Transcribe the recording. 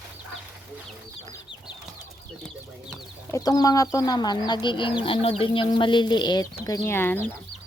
Itong mga to naman, nagiging ano din yung maliliit, ganyan.